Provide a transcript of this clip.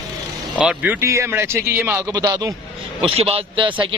और ब्यूटी है मड़ैचे की, ये मैं आपको बता दूं। उसके बाद सेकंड।